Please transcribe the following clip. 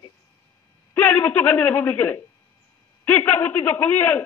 Tidak dibutuhkan di Republik ini. Kita butuh Jokowi yang